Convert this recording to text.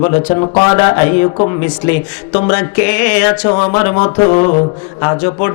বলেছেন, ক্বালা আইয়ুকুম মিসলি, তোমরা কে আছো আমার মতো? আজও।